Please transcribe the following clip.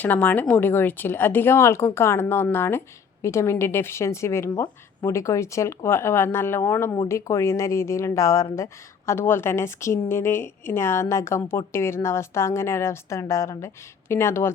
ലക്ഷണമാണ് മുടി കൊഴിച്ചിൽ. അധികം ആൾക്കും കാണുന്ന ഒന്നാണ് vitamin D deficiency വരുമ്പോൾ മുടി കൊഴിച്ചിൽ. നല്ലോണം മുടി കൊഴിയുന്ന രീതിയിൽ ഉണ്ടാവാറുണ്ട്. അതുപോലെ തന്നെ സ്കിന്നിന് നഖം പൊട്ടി വരുന്ന അവസ്ഥ, അങ്ങനെ ഒരവസ്ഥ ഉണ്ടാകാറുണ്ട്. പിന്നെ അതുപോലെ.